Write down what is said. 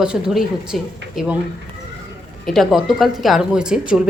বছর ধরেই হচ্ছে এবং এটা গতকাল থেকে আরম্ভ হয়েছে, চলবে।